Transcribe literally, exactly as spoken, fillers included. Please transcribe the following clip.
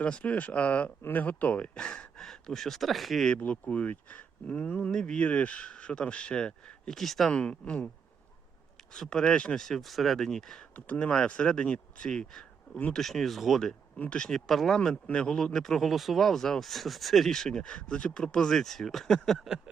Транслюєш, а не готовий. Тому що страхи блокують, ну, не віриш, що там ще, якісь там, ну, суперечності всередині. Тобто немає всередині цієї внутрішньої згоди. Внутрішній парламент не, голо... не проголосував за це рішення, за цю пропозицію.